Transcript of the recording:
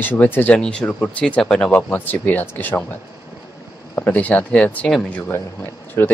শুভেচ্ছা জানিয়ে শুরু করছি চাঁপাইনবাবগঞ্জ টিভির আজকের সংবাদ। আপনাদের সাথে আছি আমি জুবাইর আহমেদ। শুরুতে।